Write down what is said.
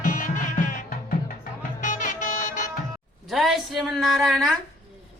Jai Srimannarayana.